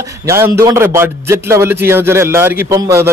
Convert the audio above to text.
ഞാൻ എന്തുകൊണ്ടാണ് ബഡ്ജറ്റ് ലെവലിൽ ചെയ്യാന്ന് വെച്ചാൽ എല്ലാവർക്കും ഇപ്പം.